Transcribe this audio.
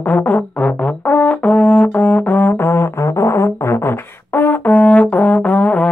(no speech)